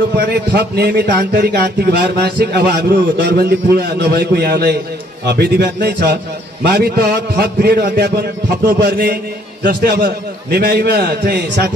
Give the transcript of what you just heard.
पर्ने थप नियमित आन्तरिक आर्थिक भार मासिक। अब हाम्रो दरबन्दी पुरा नभएको यहाँलाई विधिवत नै छ। मावि तह थप पिरियड अध्यापन थप्नु पर्ने, जस्तै अब नेमाईमा चाहिँ साथी।